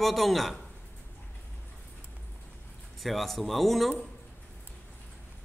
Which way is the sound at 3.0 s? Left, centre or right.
Centre.